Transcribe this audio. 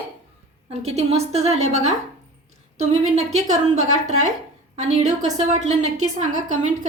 आणि किती मस्त झाले बघा. तुम्ही बी नक्की करून बघा ट्राय आणि व्हिडिओ कसं वाटलं नक्की सांगा, कमेंट.